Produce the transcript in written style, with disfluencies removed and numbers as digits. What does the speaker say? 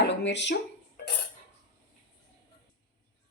ઉમેરશું.